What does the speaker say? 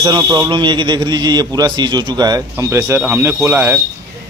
में प्रॉब्लम ये कि देख लीजिए ये पूरा सीज हो चुका है कंप्रेसर, हमने खोला है।